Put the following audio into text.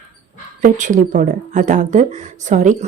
Red chilli powder, அதாவது sorry.